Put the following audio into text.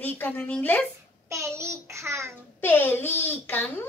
¿Pelican en inglés? Pelican. Pelican.